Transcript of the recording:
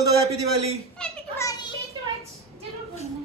Happy Diwali.